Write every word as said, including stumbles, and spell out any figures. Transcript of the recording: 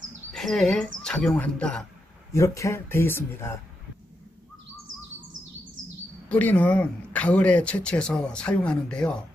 폐에 작용한다. 이렇게 되어 있습니다. 뿌리는 가을에 채취해서 사용하는데요.